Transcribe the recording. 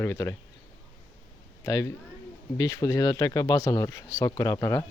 ভিতরে। তাই 20-25 হাজার টাকা বাঁচানোর চক্করে আপনারা।